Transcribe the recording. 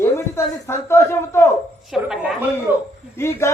ఏమిటి తల్లి సంతోషంతో చెప్పన్నా. ఈ.